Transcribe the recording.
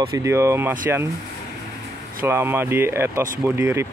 Video Mas Yan selama di Etos Body.